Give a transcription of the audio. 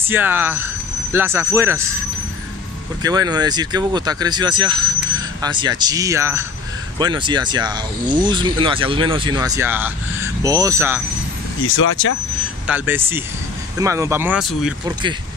Hacia las afueras, porque bueno, decir que Bogotá creció hacia Chía, bueno, sí, hacia Usme, no hacia Usme no, sino hacia Bosa y Soacha, tal vez sí. Es más, nos vamos a subir porque